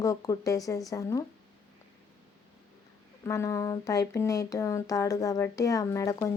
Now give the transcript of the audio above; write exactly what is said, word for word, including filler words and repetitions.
ఇంకొక కుట్టేసేసాను. మనం పైపింగ్ వేయటం తాడు కాబట్టి ఆ మెడ కొంచెం.